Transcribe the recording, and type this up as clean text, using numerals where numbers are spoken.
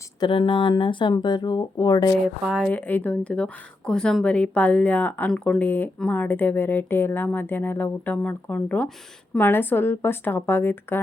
ಚಿತ್ರಾನ್ನ, ಅನ್ನ ಸಾಂಬಾರು, ವಡೆ, ಇದು ಎಂಥದ್ದು ಕೋಸಂಬರಿ, ಪಲ್ಯ ಅಂದ್ಕೊಂಡು ಮಾಡಿದೆ. ವೆರೈಟಿ ಎಲ್ಲ ಮಧ್ಯಾಹ್ನ ಎಲ್ಲ ಊಟ ಮಾಡಿಕೊಂಡ್ರು. ಮಳೆ ಸ್ವಲ್ಪ ಸ್ಟಾಪ್ ಆಗಿದ್ದ ಕಾರಣ.